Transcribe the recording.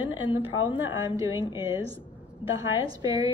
And the problem that I'm doing is the highest barrier.